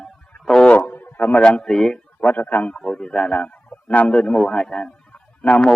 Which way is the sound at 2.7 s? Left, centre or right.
Centre.